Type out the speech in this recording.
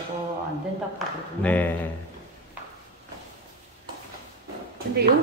안 된다고 하거든요. 네. 근데.